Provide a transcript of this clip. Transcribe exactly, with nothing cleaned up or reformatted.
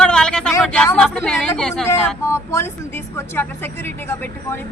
వాళ్ళకే సపోర్ట్ చేస్తున్నప్పుడు మేము ఏం చేసాం సార్? పోలీసులు తీసుకొచ్చి అక్కడ సెక్యూరిటీగా పెట్టుకొని.